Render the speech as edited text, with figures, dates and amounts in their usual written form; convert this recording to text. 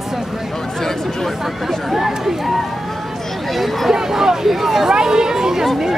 Oh, it's Jackson Joy for picture. Right here in the middle.